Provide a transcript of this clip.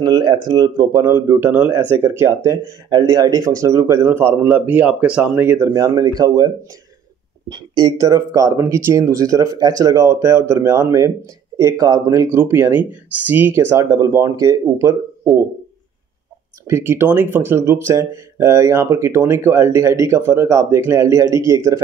Ethanol, propanol, butanol ऐसे करके आते हैं। Aldehyde functional group का जनरल फार्मूला भी आपके सामने ये दरमियान में लिखा हुआ है। एक तरफ कार्बन की चेन, दूसरी तरफ H लगा होता है और दरमियान में एक कार्बोनिल ग्रुप यानी C के साथ डबल बॉन्ड के ऊपर O। फिर ketonic functional groups हैं, यहाँ पर कीटोनिक और एल्डिहाइड का फ़र्क आप देख लें। एल्डिहाइड की एक तरफ